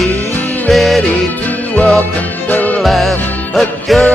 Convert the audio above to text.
Be ready to welcome the last a girl.